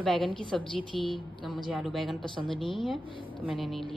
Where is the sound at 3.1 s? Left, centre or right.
Left.